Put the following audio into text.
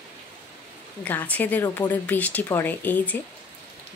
গাছেদের ওপরে বৃষ্টি পড়ে, এই যে।